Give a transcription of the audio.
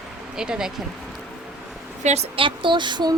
এটা দেখেন ফ্রেন্ডস, এত সুন্দর।